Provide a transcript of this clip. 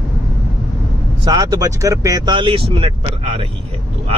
7:45 पर आ रही है। तो